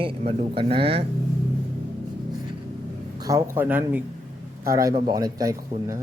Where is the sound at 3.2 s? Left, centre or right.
Centre.